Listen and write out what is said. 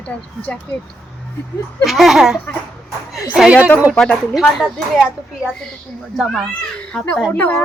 Jacket. সাইডা তো খোপাটা তুলি। ঠান্ডার দিনে এত কি এতটুকু জামা, হাফ প্যান্ট। না, ওটা।